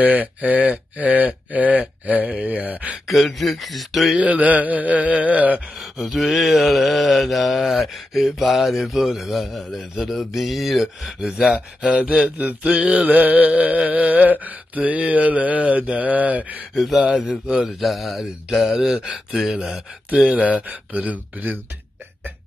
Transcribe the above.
'Cause it's a thriller, thriller night. Everybody put the to the beat, this is thriller, thriller night. Everybody put the thriller, thriller, ba-dum, ba-dum.